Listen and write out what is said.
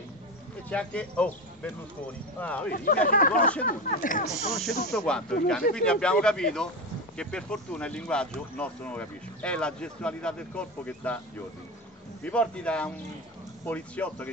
E c'è anche, oh, Berlusconi. Ah, vedi, gli piace, conosce tutto quanto il cane. Quindi abbiamo capito che per fortuna il linguaggio nostro non lo capisce, è la gestualità del corpo che dà gli ordini. Mi porti da un poliziotto che